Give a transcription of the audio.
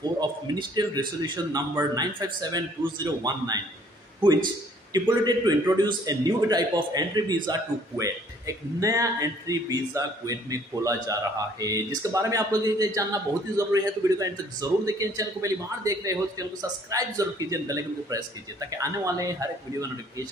Of Ministerial Resolution number 9572019, which stipulated to introduce a new type of entry visa to Kuwait. एक नया entry visa Kuwait में खोला जा रहा है, जिसके बारे में आप लोग जानना बहुत ही जरूरी है। तो वीडियो का एंड तक जरूर देखिए। चैनल को पहली बार देख रहे हो तो चैनल को सब्सक्राइब जरूर कीजिए, बेल आइकन को प्रेस कीजिए ताकि आने वाले हर एक वीडियो का नोटिफिकेशन।